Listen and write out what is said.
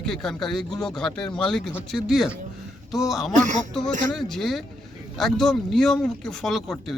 এখানকার এগুলো ঘাটের মালিক হচ্ছে ডিএম। তো আমার বক্তব্য এখানে যে একদম নিয়মকে ফলো করতে হবে।